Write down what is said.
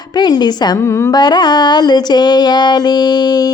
పెళ్లి సంబరాలు చేయాలి.